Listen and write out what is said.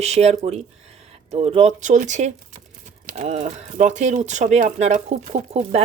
Share করি। তো রথ চলছে, রথের উৎসবে আপনারা খুব খুব খুব।